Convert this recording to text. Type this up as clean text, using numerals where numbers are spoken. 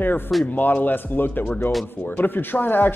Carefree model-esque look that we're going for. But if you're trying to actually